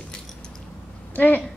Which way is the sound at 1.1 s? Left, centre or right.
Left.